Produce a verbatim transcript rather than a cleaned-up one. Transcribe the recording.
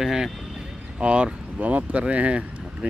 हैं और warm up कर रहे हैं अपने।